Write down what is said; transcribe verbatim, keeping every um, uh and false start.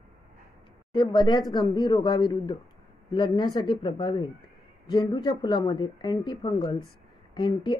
ते बऱ्याच गंभीर रोगाविरुद्ध लढण्यासाठी प्रभावी आहेत. झेंडूच्या फुलामध्ये अँटीफंगल्स, अँटी.